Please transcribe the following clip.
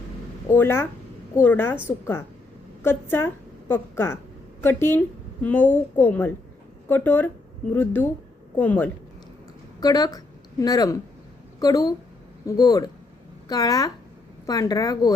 ओला, कोरडा, सुका, कच्चा, पक्का, कठीण, मऊ, कोमल, कठोर, मृदू, कोमल, कडक, नरम, कडू, गोड, काळा, पांढरा, गोरा.